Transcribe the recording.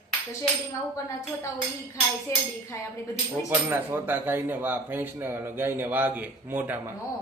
તો શેરડીમાં ઉપરના છોતા હોય ઈ ખાય, શેરડી ખાય, આપણે બધી થોડી ઉપરના સોતા ખાઈને ભેંસને ગાયને વાગે મોઢામાં. નો.